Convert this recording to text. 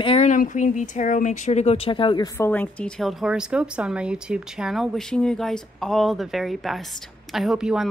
Erin, I'm Queen Bee Tarot. Make sure to go check out your full-length detailed horoscopes on my YouTube channel. Wishing you guys all the very best. I hope you